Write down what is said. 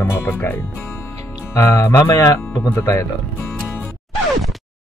Mga pagkain. Mamaya pupunta tayo doon.